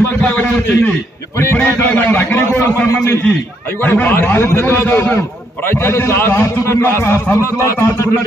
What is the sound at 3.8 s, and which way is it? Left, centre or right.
A man's voice, left.